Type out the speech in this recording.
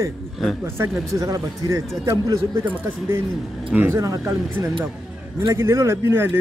Basaki na biso ezalaka na batirete, ata mbula ezobeta makasi ndenge nini, ezo nanga calme ntina ndako. Melaki lelo na bino ya.